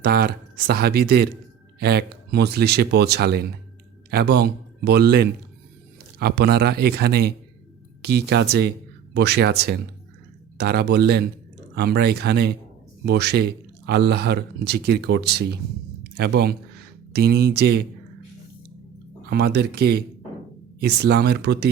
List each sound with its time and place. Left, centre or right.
0.0 s speech: right
19.3 s speech: right